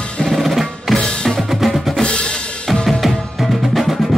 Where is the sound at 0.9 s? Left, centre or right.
Centre.